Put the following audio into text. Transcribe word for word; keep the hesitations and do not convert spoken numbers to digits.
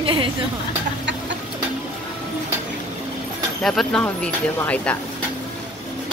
Dapat naka-video makita.